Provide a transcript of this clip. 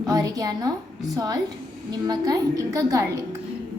Oregano, salt, నిమ్మకాయ, ఇంకా garlic.